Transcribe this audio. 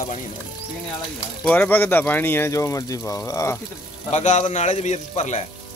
पानी है। पीने वाला ही है। और बगदा पानी है, जो मर्जी पाओ। बगा तो नाले च भी भर ले।